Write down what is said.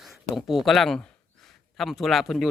หลวงปู่กำลัง ทำธุระเพิ่นอยู่